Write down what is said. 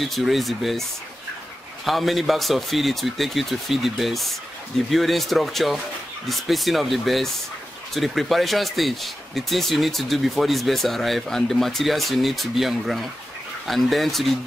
You to raise the birds, how many bags of feed it will take you to feed the birds, the building structure, the spacing of the birds, to the preparation stage, the things you need to do before these birds arrive and the materials you need to be on ground, and then to the